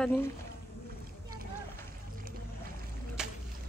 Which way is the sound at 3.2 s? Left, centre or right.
Centre.